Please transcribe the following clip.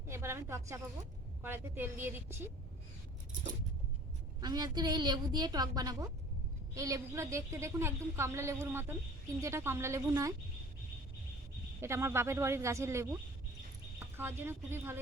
এবার আমি টক চাপাবো। কড়াইতে তেল দিয়ে দিচ্ছি। আমি আজকের এই লেবু দিয়ে টক বানাবো। এই লেবুগুলো দেখতে দেখুন একদম কমলা লেবুর মতন, কিন্তু এটা কমলা লেবু নয়, এটা আমার বাপের বাড়ির গাছের লেবু। খাওয়ার জন্য খুবই ভালো।